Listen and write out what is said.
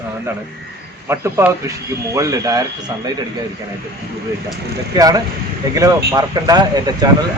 എന്താണ് മട്ടുപ്പാവ് കൃഷിക്ക് മുകളിൽ ഡയറക്റ്റ് സൺലൈറ്റ് അടിക്കാതിരിക്കാനായിട്ട് ഇത് ഉപയോഗിക്കാം. ഇതൊക്കെയാണ്. എങ്കിലും മറക്കണ്ട, എന്റെ ചാനൽ.